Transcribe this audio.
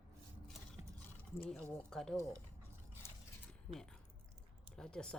นี่อะโวคาโด เนี่ย เราจะใส่